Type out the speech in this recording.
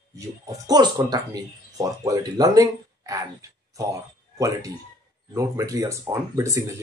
You of course contact me for quality learning and for quality note materials on British English.